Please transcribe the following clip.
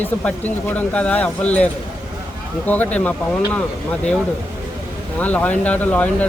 పట్టించుకోవడం కదా ఎవ్వరు లేరు. ఇంకొకటి మా పవన్ మా దేవుడు, law and order, law and order.